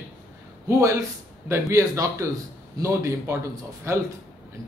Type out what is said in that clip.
Who else than we as doctors know the importance of health and